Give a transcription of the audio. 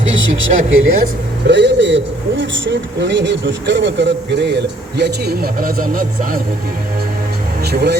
ही शिक्षा केल्यास रयतेत उठसूट कोणीही दुष्कर्म करत फिरेल याची महाराजांना जाण होती. शिवराय.